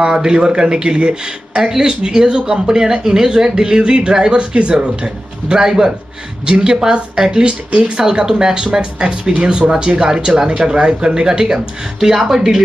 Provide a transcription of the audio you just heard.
Deliver करने के लिए। एटलीस्ट ये जो कंपनी है ना, इन्हें जो है डिलीवरी ड्राइवर्स की ज़रूरत है, ड्राइवर जिनके पास एटलीस्ट एक साल का तो max to max experience होना चाहिए गाड़ी चलाने का, ड्राइव करने का, ठीक है। तो यहाँ पर